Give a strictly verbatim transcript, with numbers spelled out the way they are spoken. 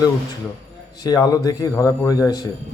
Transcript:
উঠছিল। সেই আলো দেখেই ধরা পড়ে যায় সে।